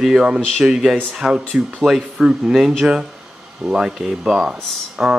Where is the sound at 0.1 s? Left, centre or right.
Centre.